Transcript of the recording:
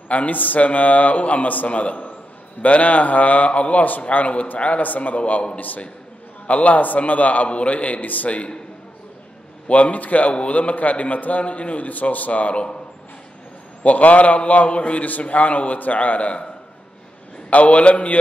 Am isamaau, ama samada, banaahaa Allah subxaanahu wa tacaala, samada waa uu dhisay. Allaha samadaa abuuray ee dhisay waa midka awooda markaa dhimataan inuu idin soo saaro. Wa qaala Allah, wuxuu yidhi subxaanahu wa tacaala: awalam.